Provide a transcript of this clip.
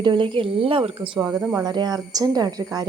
വീഡിയോയിലേക്ക് എല്ലാവർക്കും സ്വാഗതം. വളരെ അർജൻറ്റായിട്ടൊരു കാര്യം.